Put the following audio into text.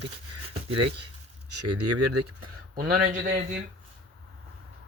Direkt şey diyebilirdik. Bundan önce denediğim.